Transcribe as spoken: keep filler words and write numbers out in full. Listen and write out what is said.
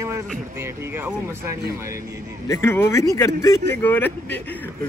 वाले तो छुड़ते हैं, ठीक है, वो मसला नहीं है हमारे लिए जी। लेकिन वो भी नहीं करते ये गोरे।